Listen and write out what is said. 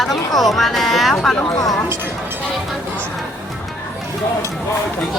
าต้องโกมาแล้วปลาต้องโก